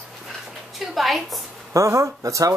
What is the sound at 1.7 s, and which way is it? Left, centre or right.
Speech, right.